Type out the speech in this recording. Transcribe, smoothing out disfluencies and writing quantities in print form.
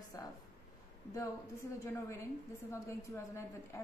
Yourself. Though this is a general reading, this is not going to resonate with